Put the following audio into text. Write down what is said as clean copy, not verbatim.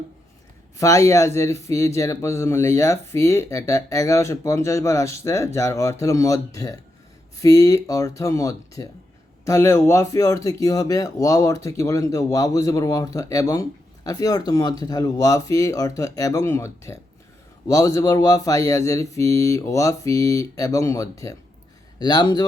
ফাইয়াজের ফি জের পর ইয়া ফি, এটা 1150 বার আসছে, যার অর্থ হলো মধ্যে। ফি অর্থ মধ্যে। তাহলে ওয়াফি অর্থ কি হবে? ওয়াও অর্থ কি বলেন তো? ওয়াও জবর ওয়া অর্থ এবং, আর ফি অর্থ মধ্যে। তাহলে ওয়াফি অর্থ এবং মধ্যে। ওয়াও জবর ওয়া, ফাইয়াজের ফি, ওয়াফি এবং মধ্যে। লাম জবর।